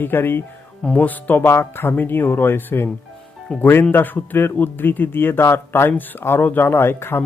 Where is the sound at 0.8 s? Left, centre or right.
Left.